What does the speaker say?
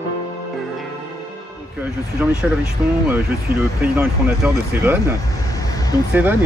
Donc, je suis Jean-Michel Richeton, je suis le président et le fondateur de Seven. Donc Seven est